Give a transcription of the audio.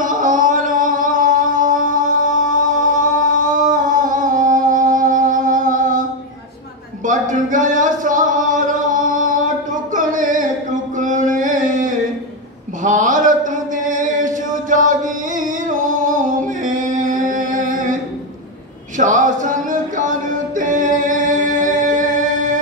But गया सारा टुकड़े टुकड़े, भारत देश जागीरों में शासन करते।